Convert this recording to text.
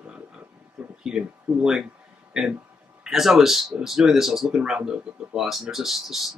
thermal heating and cooling. And as I was doing this, I was looking around the bus, and there's this